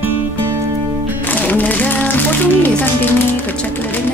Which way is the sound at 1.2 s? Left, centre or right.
Left.